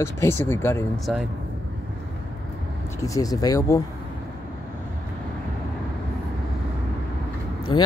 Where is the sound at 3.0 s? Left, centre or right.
Centre.